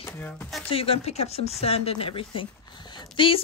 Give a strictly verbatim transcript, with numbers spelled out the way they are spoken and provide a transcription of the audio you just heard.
Yeah. So you're going to pick up some sand and everything. These